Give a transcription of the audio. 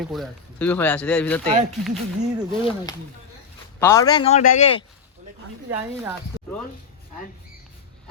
করে আসছি। তুমি হয়ে আছো, দেখ ভিতর থেকে। কিছু তো দিয়ে দেবে নাকি? পাওয়ার ব্যাংক আমার ব্যাগে। আমি তো জানি না। Roll and.